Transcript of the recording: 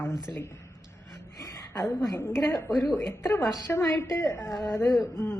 Counselling അത് ഭയങ്കര ഒരു എത്ര വർഷമായിട്ട് അത്.